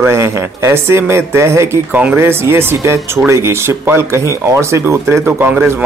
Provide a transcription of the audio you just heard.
रहे हैं। ऐसे में तय है कि कांग्रेस ये सीटें छोड़ेगी। शिवपाल कहीं और से भी उतरे तो कांग्रेस